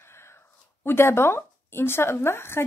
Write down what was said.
ودابا ان شاء الله.